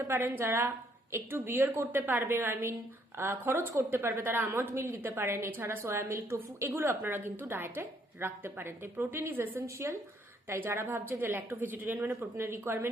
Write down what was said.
পারেন। যারা একটু বিয়ার করতে পারবে, I mean খরচ করতে পারবে, তারা আমন্ড মিল্ক দিতে পারেন। এছাড়া soya milk, tofu, এগুলো আপনারা কিন্তু ডায়েটে রাখতে পারেন। তাই protein is essential. তাই যারা ভাবছেন যে ল্যাক্টো ভেজিটেরিয়ান মানে প্রোটিনের রিকোয়ারমেন্ট।